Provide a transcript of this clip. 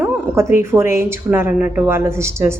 ఒక 3-4 వేయించుకున్నారు అన్నట్టు వాళ్ళ సిస్టర్స్.